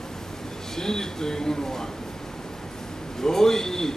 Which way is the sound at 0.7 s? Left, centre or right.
Centre.